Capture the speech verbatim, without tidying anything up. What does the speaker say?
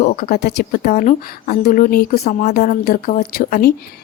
ఒక కథ చెపుతాను. అందులో నీకు సమాధానం దొరకవచ్చు అని.